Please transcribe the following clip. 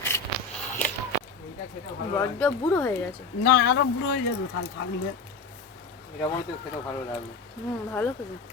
বড্ড বুড়ো হয়ে গেছে। না, আরো বুড়ো হয়ে যাবে তাহলে থাকলে। এটা মনে তো খেতে ভালো লাগবে। ভালো খেতে।